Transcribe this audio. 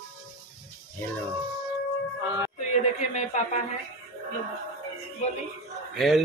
Hello. तो ये देखिए मेरे पापा हैं, बोलिए। हेलो।